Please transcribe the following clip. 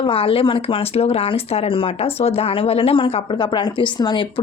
వాళ్ళే మనకి మనసులోకి రాణిస్తారనమాట. సో దానివల్లనే మనకు అప్పటికప్పుడు అనిపిస్తుంది మనం ఎప్పుడు.